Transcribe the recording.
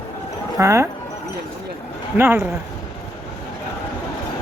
ஆ, என்ன சொல்கிற?